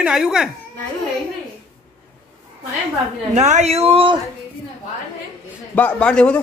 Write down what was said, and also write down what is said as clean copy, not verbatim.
नायू का है? नायू है ही नहीं। नायू बाहर देखो तो।